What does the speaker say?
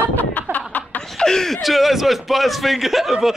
Do you know that's the most biased finger ever?